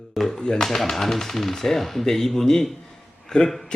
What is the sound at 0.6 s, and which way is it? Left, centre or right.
Speech, centre.